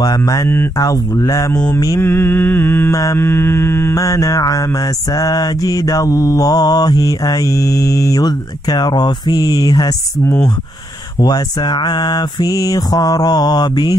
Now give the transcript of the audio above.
ومن أظلم ممن منع مساجد الله أن يذكر فيها اسمه وسعى في خرابها.